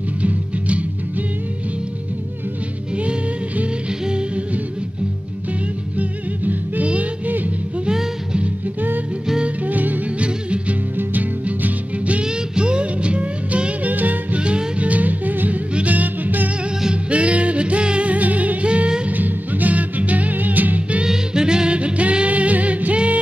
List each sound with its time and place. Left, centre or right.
0.2 s music: right
3.0 s music: right
5.9 s music: right
7.9 s music: centre
9.7 s music: right
10.1 s music: right
12.2 s music: right
13.9 s music: right
14.4 s music: right
16.9 s music: right
18.7 s music: right
19.0 s music: right
21.0 s music: centre; by 23.1 s right